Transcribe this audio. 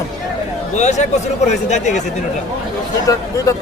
বয়স 1 বছর উপর হয়েছে, দাঁড়িয়ে গেছে তিনটা। দুইটা।